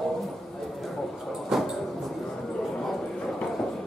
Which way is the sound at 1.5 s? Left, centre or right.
Centre.